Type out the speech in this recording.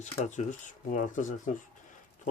Çıkartıyoruz. Bunun altında zaten.